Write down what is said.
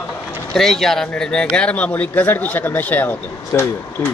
23/11/99 गैर मामूली गज़ट की शक्ल में शाया हो गया। सही है, ठीक।